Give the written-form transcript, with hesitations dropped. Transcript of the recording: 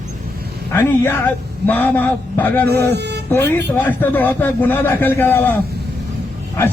आणि या महाभागांवर त्वरित राष्ट्रद्रोहाचा गुन्हा दाखल करावा.